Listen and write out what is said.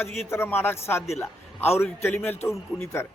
ಈ ಥರ ಮಾಡಕ್ಕೆ ಸಾಧ್ಯ ಇಲ್ಲ. ಅವ್ರಿಗೆ ತಲೆ ಮೇಲೆ ತೊಗೊಂಡು ಕುಣಿತಾರೆ.